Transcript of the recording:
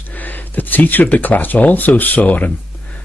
The teacher of the class also saw him.